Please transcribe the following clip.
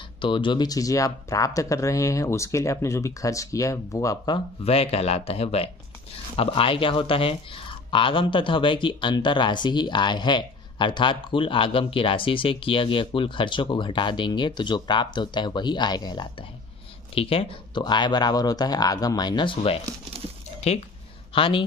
तो जो भी चीज़ें आप प्राप्त कर रहे हैं उसके लिए आपने जो भी खर्च किया है वो आपका व्यय कहलाता है, व्यय। अब आय क्या होता है? आगम तथा व्यय की अंतर राशि ही आय है, अर्थात कुल आगम की राशि से किया गया कुल खर्चों को घटा देंगे तो जो प्राप्त होता है वही आय कहलाता है। ठीक है, तो आय बराबर होता है आगम माइनस व्यय। ठीक, हानि।